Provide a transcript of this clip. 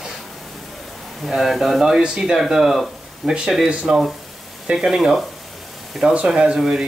And now you see that the mixture is now thickening up. It also has a very